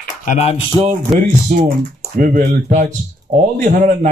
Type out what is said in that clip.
And I'm sure very soon we will touch all the 109.